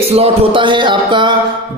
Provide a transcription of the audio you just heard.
Slot होता है आपका।